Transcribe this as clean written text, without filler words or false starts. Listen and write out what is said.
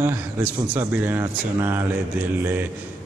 Responsabile nazionale delle